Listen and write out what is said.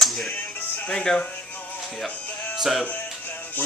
You hit it. Bingo. Yep. So.